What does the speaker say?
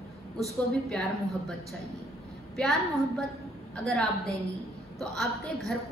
उसको भी प्यार मोहब्बत चाहिए। प्यार मोहब्बत अगर आप देंगी तो आपके घर।